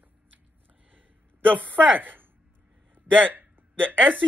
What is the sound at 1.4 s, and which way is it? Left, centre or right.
Speech, right.